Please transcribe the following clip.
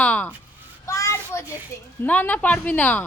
পারবো যেতে। না না, পারবি না।